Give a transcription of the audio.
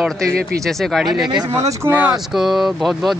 दौड़ते हुए पीछे से गाड़ी लेके, मैं उसको बहुत बहुत।